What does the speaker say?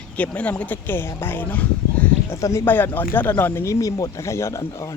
เก็บไม่นานมันก็จะแก่ใบเนาะ แต่ตอนนี้ใบอ่อนๆยอดอ่อนๆอย่างนี้มีหมดนะคะ ยอดอ่อนๆ